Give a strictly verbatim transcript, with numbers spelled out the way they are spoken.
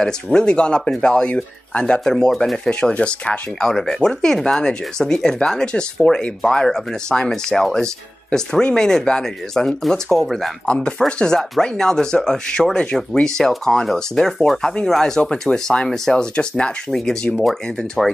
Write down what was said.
That it's really gone up in value and that they're more beneficial just cashing out of it. What are the advantages? So the advantages for a buyer of an assignment sale is there's three main advantages, and let's go over them. Um, the first is that right now there's a shortage of resale condos. So therefore, having your eyes open to assignment sales just naturally gives you more inventory.